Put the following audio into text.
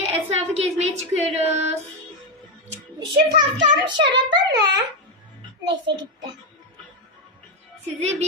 Etrafı gezmeye çıkıyoruz. Şu paslanmış araba ne? Neyse gitti. Sizi bir